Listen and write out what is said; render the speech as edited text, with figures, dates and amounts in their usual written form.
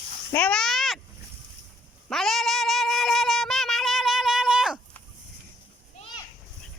แม่วาด มาเร็วเร็วเร็วเร็วเร็วเร็วแม่มาเร็วเร็วเร็วเร็ว